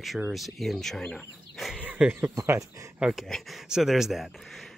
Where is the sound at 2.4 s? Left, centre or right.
Right.